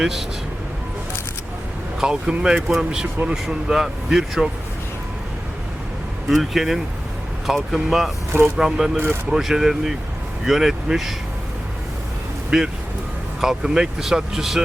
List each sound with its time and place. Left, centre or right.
0.0 s speech: centre
2.0 s speech: centre
6.2 s speech: centre
8.3 s speech: right
8.5 s speech: centre
12.5 s speech: centre